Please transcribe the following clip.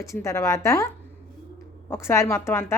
వచ్చిన తర్వాత ఒకసారి మొత్తం అంతా.